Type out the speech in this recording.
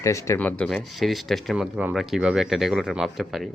টেস্টের মাধ্যমে, সিরিজ টেস্টের মাধ্যমে আমরা কিভাবে একটা রেগুলেটর মাপতে পারি।